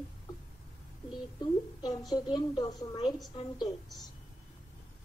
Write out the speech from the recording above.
Lead to amphibian deformities and deaths.